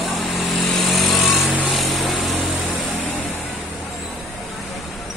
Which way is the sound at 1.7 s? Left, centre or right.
Centre.